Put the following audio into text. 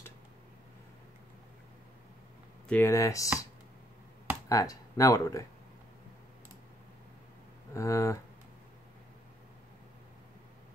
DNS, add. Now what do I do?